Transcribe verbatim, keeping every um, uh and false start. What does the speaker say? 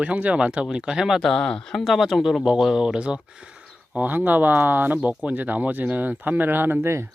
형제가 많다 보니까 해마다 한 가마 정도는 먹어요. 그래서 어, 한 가마는 먹고 이제 나머지는 판매를 하는데.